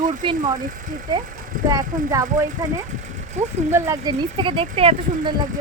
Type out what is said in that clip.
দূরবীন মনেস্ট্রিতে। তো এখন যাব এখানে। খুব সুন্দর লাগছে, নিচ থেকে দেখতে এত সুন্দর লাগছে।